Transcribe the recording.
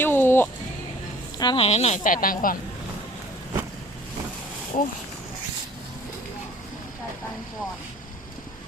อยู่ อาถ่ายให้หน่อยจ่ายตังค์ก่อน โอ้ จ่ายตังค์ก่อน